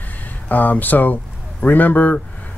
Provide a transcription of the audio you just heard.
So remember,